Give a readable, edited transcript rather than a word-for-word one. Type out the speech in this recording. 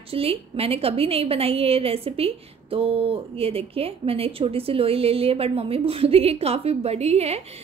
Actually मैंने कभी नहीं बनाई है ये रेसिपी। तो ये देखिए मैंने एक छोटी सी लोई ले ली है, बट मम्मी बोल रही है काफ़ी बड़ी है।